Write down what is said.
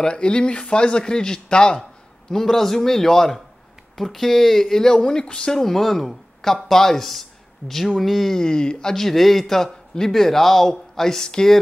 Ele me faz acreditar num Brasil melhor, porque ele é o único ser humano capaz de unir a direita, liberal, a esquerda.